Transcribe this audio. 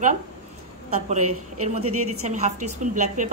তারপরে এর মধ্যে দিয়ে দিচ্ছি আমি half teaspoon black pepper.